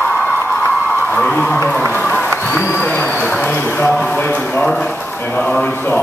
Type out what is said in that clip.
Ladies and gentlemen, please stand for the playing of the Copper Lake March and the Army Song.